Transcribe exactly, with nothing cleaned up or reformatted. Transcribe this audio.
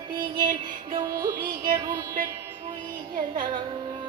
கௌரியருள் பெற்றுயலாம்.